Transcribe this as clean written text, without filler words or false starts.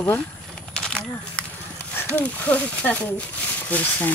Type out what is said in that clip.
अब? खुर्सानी। खुर्सानी।